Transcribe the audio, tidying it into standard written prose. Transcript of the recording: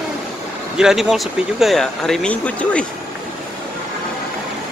Gila, ini mall sepi juga ya, hari Minggu cuy.